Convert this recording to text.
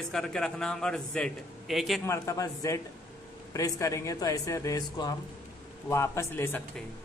करके रखना होगा और Z एक एक मरतबा Z press करेंगे तो ऐसे रेस को हम वापस ले सकते हैं।